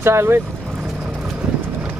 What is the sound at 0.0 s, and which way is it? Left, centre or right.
Speech, right.